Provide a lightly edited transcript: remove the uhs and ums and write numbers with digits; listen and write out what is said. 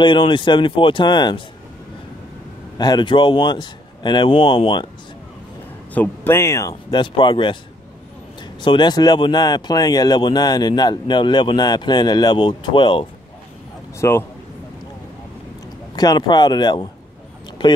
Played only 74 times. I had a draw once and I won once. So bam, that's progress. So that's level 9 playing at level 9 and not level 9 playing at level 12. So I'm kind of proud of that one. Played